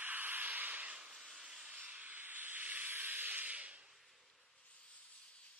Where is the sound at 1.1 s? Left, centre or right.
Centre.